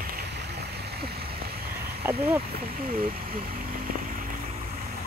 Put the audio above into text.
I don't have food.